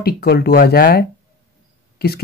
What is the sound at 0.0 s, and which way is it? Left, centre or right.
Speech, left.